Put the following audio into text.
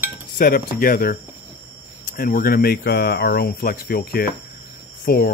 setup together, and we're gonna make our own flex fuel kit for